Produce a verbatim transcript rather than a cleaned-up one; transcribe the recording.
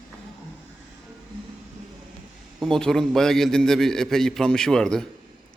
Bu motorun baya geldiğinde bir epey yıpranmışı vardı.